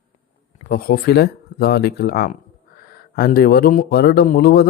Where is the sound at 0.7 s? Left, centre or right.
Left.